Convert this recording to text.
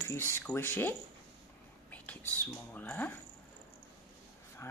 If you squish it, make it smaller.